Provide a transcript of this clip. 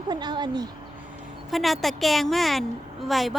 เพิ่นเอาอันนี้ เพิ่นเอาตะแกรงมาอันไว้